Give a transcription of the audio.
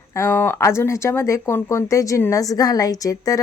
अजून ह्याच्यामध्ये कोणकोणते जिन्नस घालायचे तर.